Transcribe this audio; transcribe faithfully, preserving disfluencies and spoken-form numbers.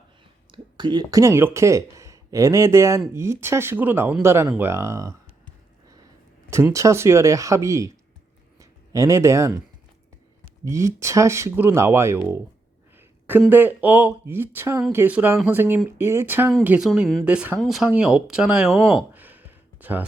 그, 그냥 이렇게 n에 대한 이 차식으로 나온다라는 거야. 등차 수열의 합이 n에 대한 이 차식으로 나와요. 근데 어 이 차항 계수랑 선생님 일 차항 계수는 있는데 상수항이 없잖아요. 자,